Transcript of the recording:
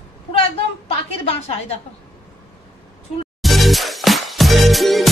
পুরো একদম পাখির বাসা। এই দেখো।